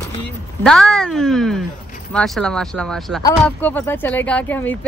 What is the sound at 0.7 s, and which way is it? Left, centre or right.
Speech, centre.